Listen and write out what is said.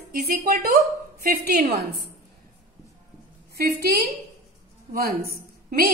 Is equal to 15 ones. 15 ones.